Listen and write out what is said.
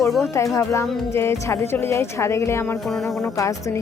করবো, তাই ভাবলাম যে ছাদে চলে যাই। ছাদে গেলে আমার কোনো না কোনো কাজ তো।